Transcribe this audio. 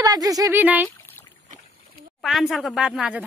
बात जैसे भी नहीं। 5 साल के बाद में आज।